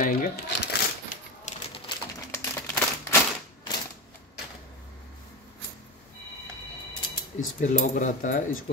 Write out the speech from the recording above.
आएंगे। इस पे लॉक रहता है, इसको।